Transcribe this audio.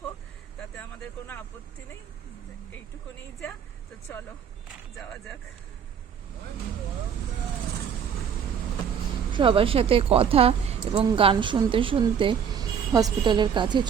হোক, তাতে আমাদের কোনো আপত্তি নেই, এইটুকুনি যা। তো চলো যাওয়া যাক। সবার সাথে কথা এবং গান শুনতে শুনতে হসপিটালের কাছে।